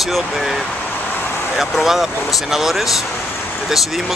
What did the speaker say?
Sido aprobada por los senadores, decidimos.